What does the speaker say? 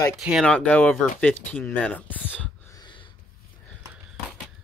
I cannot go over 15 minutes.